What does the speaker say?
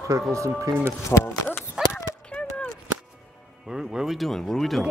Pickles and penis pump. Oops. Camera. Where are we doing? What are we doing?